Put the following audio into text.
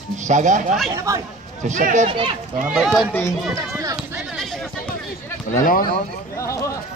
Saga. Intercepted. To number 20. Malalon.